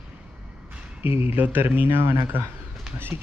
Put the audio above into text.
Y lo terminaban acá. Así.